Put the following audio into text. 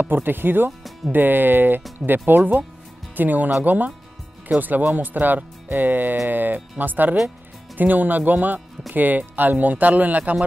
Protegido de polvo, tiene una goma que os la voy a mostrar más tarde. Tiene una goma que al montarlo en la cámara.